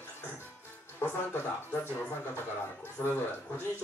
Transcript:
お三方、ジャッジのお三方からそれぞれ個人賞。